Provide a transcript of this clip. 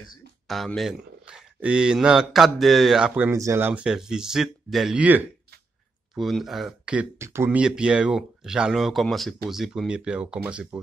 Amèn. E nan kad de aprèmidi an la, m fè vizit dè lye pou ke premye pyè yo, jalon yo kòmanse poze, premye pyè yo kòmanse poze.